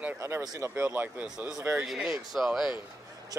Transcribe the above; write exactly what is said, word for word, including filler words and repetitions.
I never seen a build like this, so this is very unique. So, hey.